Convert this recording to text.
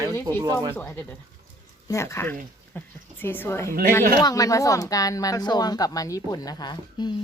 นี่สีส้มสวยเดี๋ยว เนี่ยค่ะ สีสวย มันม่วงมันม่วง ผสมกันมันม่วงกับมันญี่ปุ่นนะคะ อืม